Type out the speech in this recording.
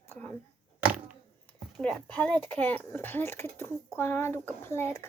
Kocham. Dobra, paletkę druga paletka.